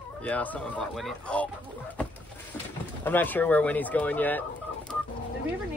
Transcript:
Yeah, someone bought Winnie. Oh! I'm not sure where Winnie's going yet. Did we ever